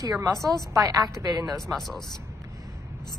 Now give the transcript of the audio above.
To your muscles by activating those muscles.